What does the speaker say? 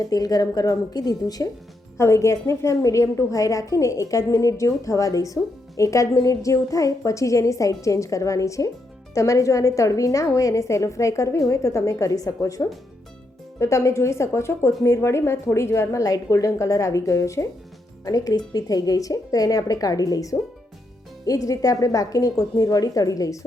તેલ ગરમ કરવા મૂકી દીધું છે. હવે ગેસની flame medium two high રાખીને એકાદ મિનિટ જેવું થવા દઈશું. એકાદ મિનિટ જેવું થાય પછી જ એની સાઈડ ચેન્જ કરવાની છે. તમારે જો આને તળવી ના હોય અને સેલો ફ્રાય કરવી હોય તો તમે કરી શકો છો. તો તમે જોઈ શકો છો, કોથમીર વડીમાં થોડી જ વારમાં light golden colour આવી ગયો છે અને ક્રિસ્પી થઈ ગઈ છે. તો એને આપણે કાઢી લઈશું. એ જ રીતે આપણે બાકીની કોથમીર વડી તળી લઈશું.